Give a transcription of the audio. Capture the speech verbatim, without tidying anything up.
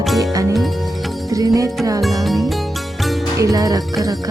అని, త్రినేత్రాలని ఇలా రకరకాల.